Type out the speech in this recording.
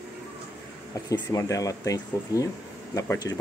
Aqui em cima dela tem escovinha, na parte de